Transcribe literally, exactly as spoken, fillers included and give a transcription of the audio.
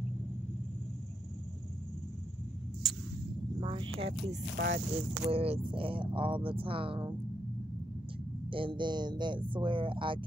My happy spot is where it's at all the time. And then that's where I